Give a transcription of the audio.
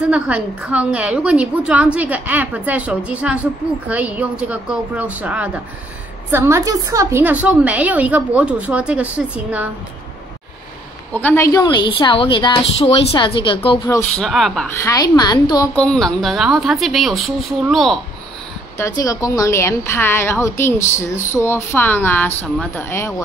真的很坑哎！如果你不装这个 app 在手机上是不可以用这个 GoPro 12的。怎么就测评的时候没有一个博主说这个事情呢？我刚才用了一下，我给大家说一下这个 GoPro 12吧，还蛮多功能的。然后它这边有输出 RAW 的这个功能，连拍，然后定时缩放啊什么的。哎，我。